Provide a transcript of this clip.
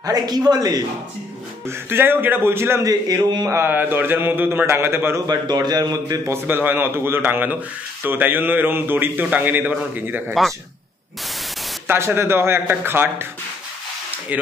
আরে কি বলে? তো যাই হোক, যেটা বলছিলাম যে এরম দরজার মধ্যেও তোমরা টাঙাতে পারো, বাট দরজার মধ্যে পসিবল হয় না অতগুলো টাঙানো, তো তাই জন্য এরম দড়িতেও টাঙিয়ে নিতে পারো। আমার গেঞ্জি দেখা যাচ্ছে। তার সাথে দেওয়া হয় একটা খাট।